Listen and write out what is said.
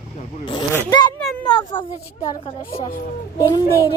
Benden daha fazla çıktı arkadaşlar. Benim değerim.